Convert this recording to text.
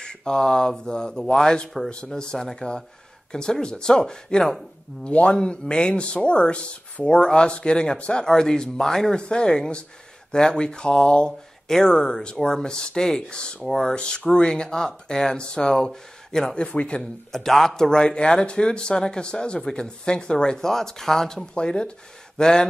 Of the wise person, as Seneca considers it. So, one main source for us getting upset are these minor things that we call errors or mistakes or screwing up. And so, if we can adopt the right attitude, Seneca says, if we can think the right thoughts, contemplate it, then